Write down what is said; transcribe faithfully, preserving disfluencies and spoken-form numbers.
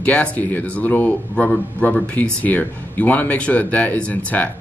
Gasket here, there's a little rubber rubber piece here. You wanna make sure that that is intact.